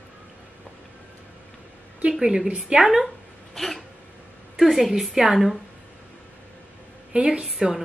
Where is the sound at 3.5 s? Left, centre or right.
Centre.